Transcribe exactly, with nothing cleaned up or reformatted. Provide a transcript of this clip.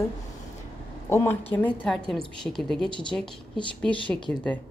O mahkeme tertemiz bir şekilde geçecek. Hiçbir şekilde.